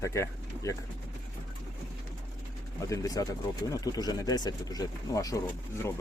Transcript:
Таке, як один десяток років. Ну, тут уже не 10, тут уже, ну а що зробиш?